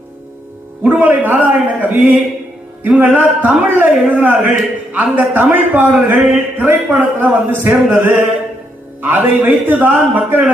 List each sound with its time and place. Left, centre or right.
0.9 s a man's voice: right